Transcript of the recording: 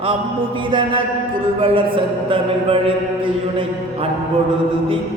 அம்புவிதனக்குள் வளர் செந்தமிழ் வழுத்தியுனை அன்பொடு.